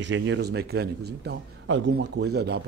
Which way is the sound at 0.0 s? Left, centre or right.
Right.